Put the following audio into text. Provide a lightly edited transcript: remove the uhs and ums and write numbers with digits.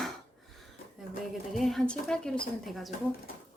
네, 우리 애기들이 한 7, 8kg씩은 돼가지고.